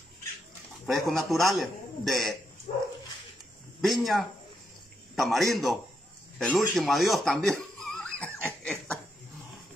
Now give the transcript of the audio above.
Frescos naturales de piña, tamarindo, el último adiós también.